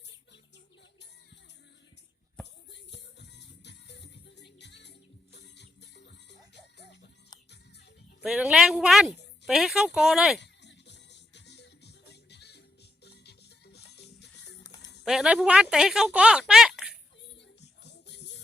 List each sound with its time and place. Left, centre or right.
2.4 s music: centre
2.7 s music: left
8.2 s a woman's voice: centre
10.4 s music: left
13.7 s music: left
14.6 s music: centre
15.0 s speech: centre
17.2 s music: left